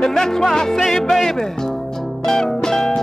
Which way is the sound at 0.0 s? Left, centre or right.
Centre.